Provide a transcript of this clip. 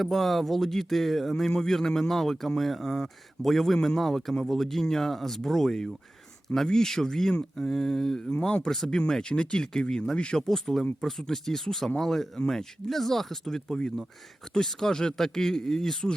Треба володіти неймовірними навиками, бойовими навиками володіння зброєю. Навіщо він мав при собі меч? І не тільки він. Навіщо апостоли в присутності Ісуса мали меч? Для захисту, відповідно. Хтось скаже, так і Ісус.